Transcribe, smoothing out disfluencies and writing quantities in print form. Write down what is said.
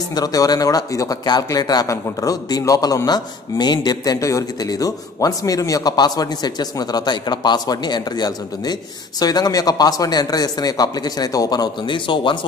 చేసిన తర్వాత ఎవరైనా కూడా ఇది ఒక క్యాల్కులేటర్ యాప్ అనుకుంటారు. దీని లోపల ఉన్న మెయిన్ డెప్త్ ఏంటో ఎవరికి తెలియదు. వన్స్ మీరు మీ యొక్క పాస్వర్డ్ని సెట్ చేసుకున్న తర్వాత ఇక్కడ పాస్వర్డ్ని ఎంటర్ చేయాల్సి ఉంటుంది. సో ఈ విధంగా మీ యొక్క పాస్వర్డ్ని ఎంటర్ చేస్తే మీ యొక్క అప్లికేషన్ అయితే ఓపెన్ అవుతుంది. So once